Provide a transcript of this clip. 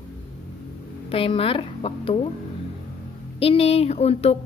Timer waktu. Ini untuk